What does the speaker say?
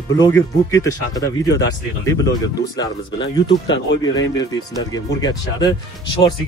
Bloger bo'lib ketish haqida video darslik qildik bloger do'stlarimiz bilan. YouTube'dan Oybek Raimberdiyev sizlarga o'rgatishadi. Shorts.